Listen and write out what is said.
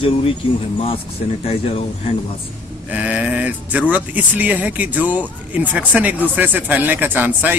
जरूरी क्यों है मास्क, सैनिटाइजर और हैंड वॉश? जरूरत इसलिए है कि जो इन्फेक्शन एक दूसरे से फैलने का चांस है।